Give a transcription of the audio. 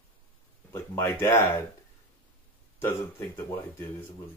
Like, my dad doesn't think that what I did is a really